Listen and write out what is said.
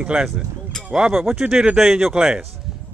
Classes. Robert, what you did today in your class?